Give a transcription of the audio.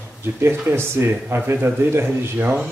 De pertencer à verdadeira religião.